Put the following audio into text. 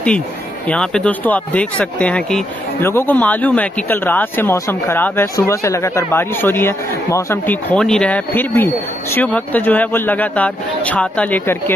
यहाँ पे दोस्तों आप देख सकते हैं कि लोगों को मालूम है कि कल रात से मौसम खराब है, सुबह से लगातार बारिश हो रही है, मौसम ठीक हो नहीं रहा है, फिर भी शिव भक्त जो है वो लगातार छाता लेकर के।